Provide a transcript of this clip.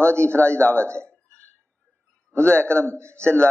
बहुत इनफिरादी दावत है। हुज़ूर अकरम।